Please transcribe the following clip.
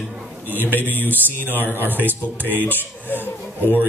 Maybe you've seen our Facebook page, or